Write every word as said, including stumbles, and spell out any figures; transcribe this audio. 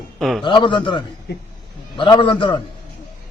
బరాబర్ దంతరాని, బరాబర్ దంతరాని.